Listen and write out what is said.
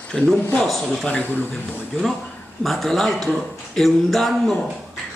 Cioè non possono fare quello che vogliono, ma tra l'altro è un danno.